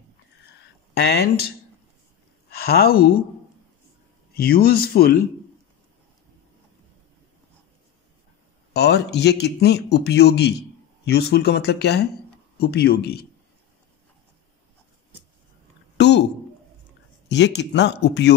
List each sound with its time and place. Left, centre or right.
0.9 s a man's voice: left
2.6 s a man's voice: left
4.3 s a man's voice: left
8.7 s a man's voice: left
16.0 s speech: left
17.3 s a man's voice: left